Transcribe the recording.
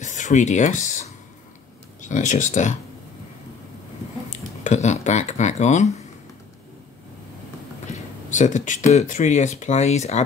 3DS. So let's just put that back on. So the 3DS plays.